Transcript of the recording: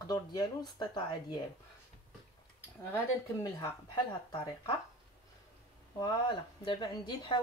المقدور ديالو الاستطاعة ديالو. غادا نكملها بحال هاد الطريقة. Voilà، دابا عندي نحاول.